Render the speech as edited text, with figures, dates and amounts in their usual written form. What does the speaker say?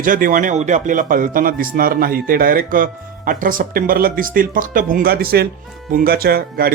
तेजा दिवाणे उद्या आपल्याला पळताना दिसणार नाही. ते डायरेक्ट 18 सप्टेंबरला दिसतील. फक्त भुंगा दिसेल. भुंगाच्या गाडी.